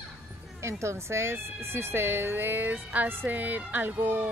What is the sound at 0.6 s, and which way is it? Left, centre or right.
Speech, right.